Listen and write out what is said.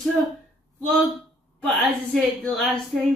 Vlog, but as I said the last time.